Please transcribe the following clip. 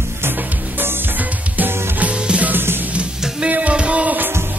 Meu amor.